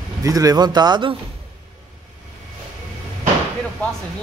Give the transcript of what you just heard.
Vidro levantado. Primeiro passo é vir.